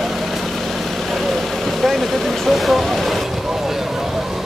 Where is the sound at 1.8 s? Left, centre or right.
Centre.